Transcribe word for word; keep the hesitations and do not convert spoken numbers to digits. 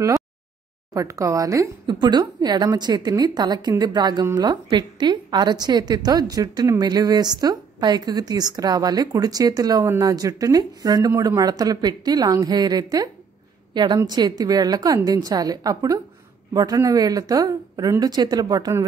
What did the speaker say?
పట్టుకోవాలి. ఇప్పుడు ఎడమ చేతిని తల కింది భాగంలో పెట్టి అరచేతితో జుట్టుని మెలివేస్తూ పైకి తీసుకురావాలి. కుడి చేతిలో ఉన్న జుట్టుని రెండు మూడు మడతలు పెట్టి లాంగ్ హెయిర్ అయితే ఎడమ చేతి వేళ్లకు అందించాలి. అప్పుడు బొటన వేళ్లతో రెండు చేతుల బొటన.